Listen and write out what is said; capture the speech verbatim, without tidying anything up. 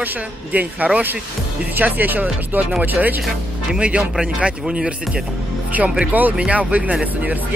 День хороший. И сейчас я еще жду одного человечка, и мы идем проникать в университет. В чем прикол? Меня выгнали с университета.